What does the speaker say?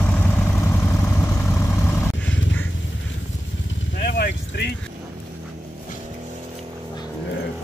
Nevajag striķi.